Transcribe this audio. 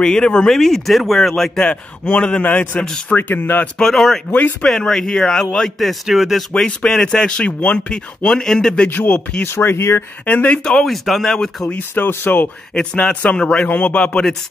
Creative, or maybe he did wear it like that one of the nights. I'm just freaking nuts. But all right, waistband right here. I like this, dude. This waistband, it's actually one individual piece right here, and they've always done that with Kalisto, so it's not something to write home about, but it's